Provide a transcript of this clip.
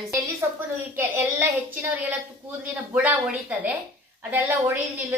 ನೆಲ್ಲಿ ಸೊಪ್ಪು ಎಲ್ಲ ಹೆಚ್ಚಿನವರಿಗೆಲ್ಲ ಕೂದಲಿನ ಬುಡ ಹೊಡಿತದೆ, ಅದೆಲ್ಲ ಹೊಡಿಲಿಲ್ಲ.